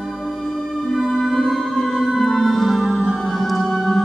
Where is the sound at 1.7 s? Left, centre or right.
Centre.